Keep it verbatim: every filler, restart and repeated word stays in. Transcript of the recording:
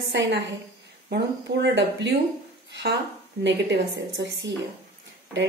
Sign आहे म्हणून पूर्ण डब्ल्यू हा नेगेटिव्ह असेल. So see.